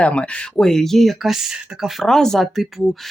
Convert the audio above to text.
Ой, є якась така фраза, типу.